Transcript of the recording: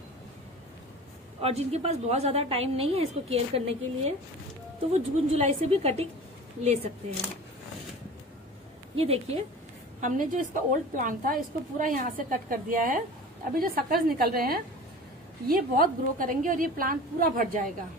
और जिनके पास बहुत ज़्यादा टाइम नहीं है इसको केयर करने के लिए, तो वो जून जुलाई से भी कटिंग ले सकते हैं। ये देखिए, हमने जो इसका ओल्ड प्लांट था इसको पूरा यहाँ से कट कर दिया है। अभी जो सकर्स निकल रहे हैं ये बहुत ग्रो करेंगे और ये प्लांट पूरा भर जाएगा।